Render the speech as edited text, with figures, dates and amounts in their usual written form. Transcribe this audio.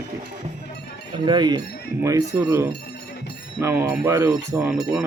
ಹಾಗಾಗಿ ಮೈಸೂರು ನಾವು ಅಂಬಾರಿ ಉತ್ಸವ ಅಂದ.